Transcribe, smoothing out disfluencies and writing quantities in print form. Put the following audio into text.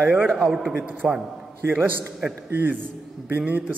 Tired out with fun, he rests at ease beneath.